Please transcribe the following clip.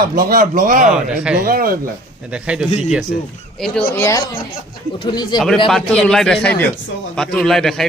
Blogger, blogger. দেখাই। Blogger হয় এইবিলাক। দেখাই দিয়ক কি কি আছে। এইটো ইয়াত উঠনি যে আপুনি পাতটো ওলাই দেখাই দিয়ক, পাতটো ওলাই দেখাই।